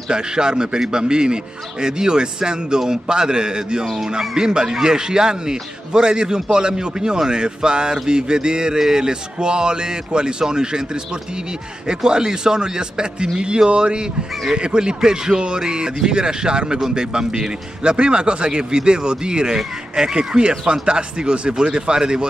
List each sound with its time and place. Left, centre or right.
0.1 s speech: right
3.8 s fowl: centre
4.4 s speech: right
11.9 s speech: right
17.9 s speech: right